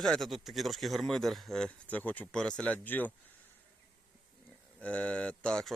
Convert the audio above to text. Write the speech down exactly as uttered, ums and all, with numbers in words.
Вважайте, тут такий трошки гармидер, е, це хочу переселяти бджіл. Е, так, що.